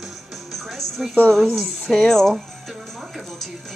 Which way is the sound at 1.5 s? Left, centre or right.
Centre.